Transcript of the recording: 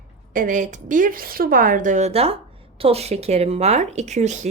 Evet, bir su bardağı da toz şekerim var. 200